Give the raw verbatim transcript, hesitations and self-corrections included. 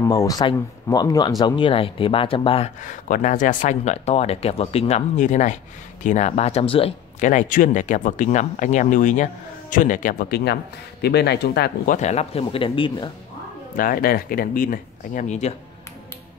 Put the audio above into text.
Màu xanh mõm nhọn giống như này thì ba trăm ba mươi, còn laser xanh loại to để kẹp vào kính ngắm như thế này thì là ba trăm rưỡi. Cái này chuyên để kẹp vào kính ngắm, anh em lưu ý nhé, chuyên để kẹp vào kính ngắm. Thì bên này chúng ta cũng có thể lắp thêm một cái đèn pin nữa. Đấy, đây này, cái đèn pin này, anh em nhìn chưa?